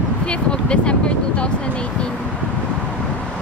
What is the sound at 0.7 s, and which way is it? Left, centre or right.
Speech, left.